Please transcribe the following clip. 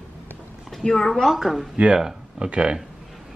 You're welcome. Yeah, okay.